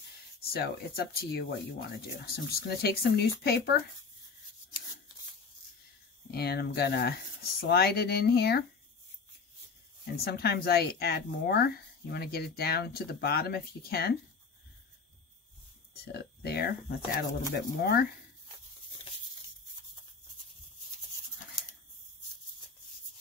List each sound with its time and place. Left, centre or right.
0.4 s speech: left
6.3 s speech: left
10.1 s speech: left
16.1 s speech: left